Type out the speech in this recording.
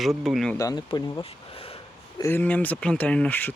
Rzut był nieudany, ponieważ miałem zaplątanie na szczyt.